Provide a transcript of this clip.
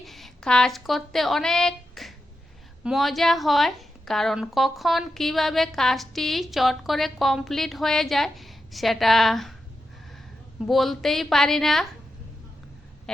কাজ করতে অনেক মজা হয়, কারণ কখন কিভাবে কাজটি চট করে কমপ্লিট হয়ে যায় সেটা বলতেই পারি না।